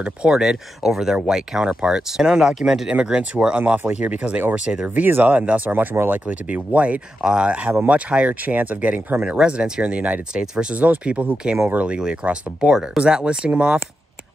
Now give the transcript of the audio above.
Deported over their white counterparts. And undocumented immigrants who are unlawfully here because they overstayed their visa and thus are much more likely to be white have a much higher chance of getting permanent residence here in the United States versus those people who came over illegally across the border. Was that listing them off?